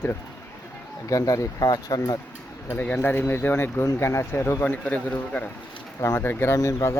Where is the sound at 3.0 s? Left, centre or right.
Left.